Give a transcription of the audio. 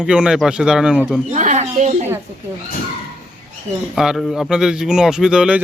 কেউ নাই পাশে দাঁড়ানোর মতন? না, কেউ নাই। আছে কেউ। আর আপনাদের যে কোনো অসুবিধা হলে।